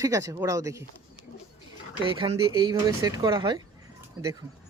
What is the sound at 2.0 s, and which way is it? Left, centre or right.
A man's voice, centre.